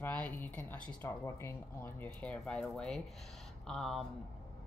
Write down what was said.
Dry, you can actually start working on your hair right away.